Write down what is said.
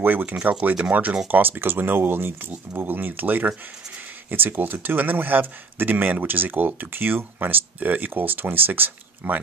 Way we can calculate the marginal cost because we know we will need it later. It's equal to 2, and then we have the demand, which is equal to Q minus equals 26 minus.